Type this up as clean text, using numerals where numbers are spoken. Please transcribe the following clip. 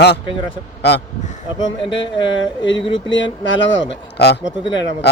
കഴിഞ്ഞ പ്രാവശ്യം. അപ്പം എന്റെ ഏജ് ഗ്രൂപ്പിൽ ഞാൻ നാലാമതാണ് വന്നത്, മൊത്തത്തിൽ ഏഴാമത്.